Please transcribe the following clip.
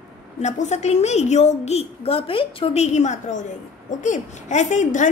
नपुंसकलिंग में योगी, ग पे छोटी की मात्रा हो जाएगी। ओके, ऐसे ही धन।